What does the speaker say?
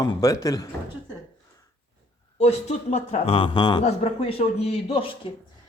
Бетель. Бачите? Ось тут матрац. Ага. У нас бракує ще однієї дошки.